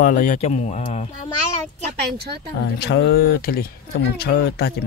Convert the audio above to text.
Là do cho mù chơi thì đi cho mù chơi ta chỉ.